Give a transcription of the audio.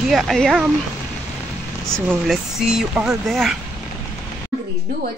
Here I am. So let's see you all there. Do what.